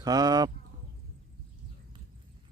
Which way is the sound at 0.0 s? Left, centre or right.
Centre.